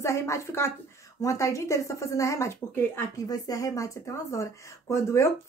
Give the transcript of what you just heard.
Arremate, ficar uma tarde inteira só fazendo arremate, porque aqui vai ser arremate até umas horas. Quando eu